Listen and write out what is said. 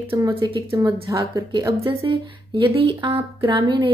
चम्मच एक एक चम्मच झाग करके। अब जैसे यदि आप ग्रामीण